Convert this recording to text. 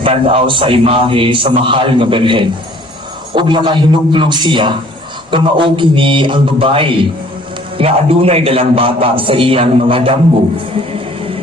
Tan-aw sa imahe sa mahal nga Birhen. Ug nakahinuklog siya nga mao kini ang babaye nga adunay dalang bata sa iyang mga damgo.